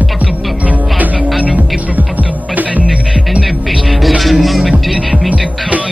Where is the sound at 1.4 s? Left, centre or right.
Right.